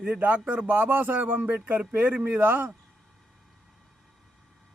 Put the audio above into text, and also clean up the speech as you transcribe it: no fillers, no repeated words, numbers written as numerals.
ఇది డాక్టర్ బాబాసాహెబ్ అంబేద్కర్ పేరు మీద.